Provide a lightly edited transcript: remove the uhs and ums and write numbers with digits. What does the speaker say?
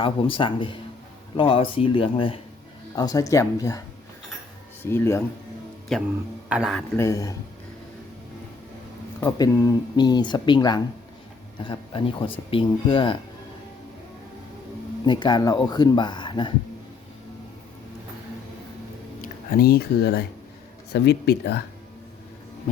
เอาผมสั่งดิ ล่อเอาสีเหลืองเลย เอาซะแจ่มใช่ สีเหลืองแจ่มอลาดเลย ก็เป็นมีสปริงหลัง นะครับ อันนี้ขดสปริงเพื่อ ในการเราเอาขึ้นบ่านะ อันนี้คืออะไร สวิตช์ปิดเหรอ?